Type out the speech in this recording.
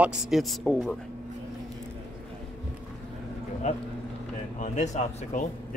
It's over. Go up. Then on this obstacle,